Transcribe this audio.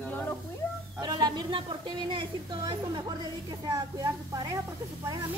Yo lo cuido. Pero la Mirna, ¿por qué viene a decir todo eso? Mejor dedíquese a cuidar a su pareja, porque su pareja,